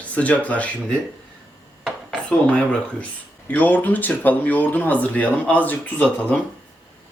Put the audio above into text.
Sıcaklar şimdi. Soğumaya bırakıyoruz. Yoğurdunu çırpalım, yoğurdunu hazırlayalım. Azıcık tuz atalım.